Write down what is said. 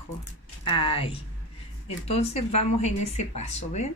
Ahí. Entonces vamos en ese paso, ¿ven?